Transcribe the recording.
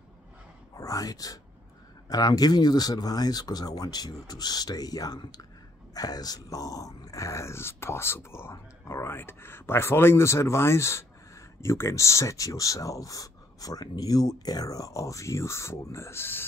All right? And I'm giving you this advice because I want you to stay young as long as possible. All right? By following this advice, you can set yourself for a new era of youthfulness.